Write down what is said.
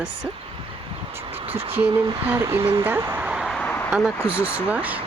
Çünkü Türkiye'nin her ilinden ana kuzusu var.